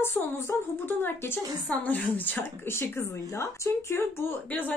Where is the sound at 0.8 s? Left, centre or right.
Left.